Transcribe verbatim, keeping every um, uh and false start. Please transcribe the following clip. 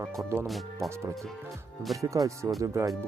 Закордонному паспорті. Верифікацію одобряють.